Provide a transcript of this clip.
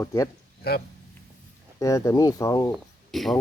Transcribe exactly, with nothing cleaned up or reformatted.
เจ็ด ครับ แต่จะมีสองสอง